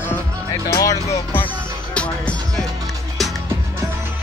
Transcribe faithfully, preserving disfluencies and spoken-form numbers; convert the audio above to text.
Ain't the all the little functions right here.